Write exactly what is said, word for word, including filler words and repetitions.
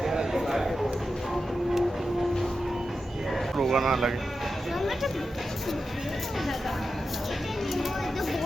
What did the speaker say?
রোগা না লাগে। এটা নেবো, এটা।